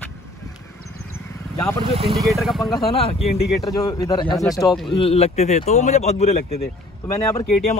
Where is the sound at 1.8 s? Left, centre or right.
Right.